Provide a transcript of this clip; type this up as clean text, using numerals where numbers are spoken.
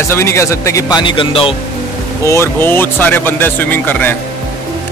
ऐसा भी नहीं कह सकते कि पानी गंदा हो। और बहुत सारे बंदे स्विमिंग कर रहे हैं।